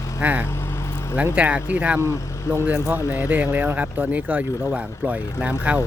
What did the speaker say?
หลังจากที่ทำโรงเรือนเพาะแหนแดงแล้วนะครับ ตอนนี้ก็อยู่ระหว่างปล่อยน้ำเข้า